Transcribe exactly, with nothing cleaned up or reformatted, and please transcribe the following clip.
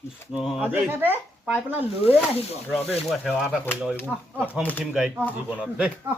আজি কৃষ্ণ দেই। এখেতে পাই পেলাই লৈয়ে আহিব। ৰ দেই, মই সেৱা এটা কৰি লওঁ। এইবোৰ প্ৰথম উঠিম গাড়ীত জীৱনত দেই।